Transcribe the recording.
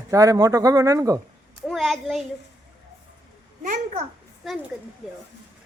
તારે મોટો ખબર નનકો? હું આજ લઈ લઉં. નનકો નનકો દેવો.